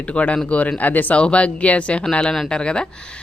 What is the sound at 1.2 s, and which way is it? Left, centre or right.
Speech, left.